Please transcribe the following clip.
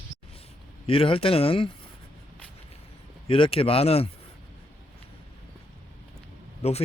일을 할 때는 이렇게 많은 녹색.